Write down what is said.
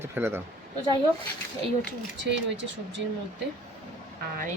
ফেলে দাও। তো যাই হোক, এই হচ্ছে উচ্ছেই রয়েছে সবজির মধ্যে। আর।